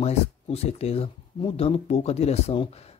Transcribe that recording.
Mas com certeza mudando um pouco a direção.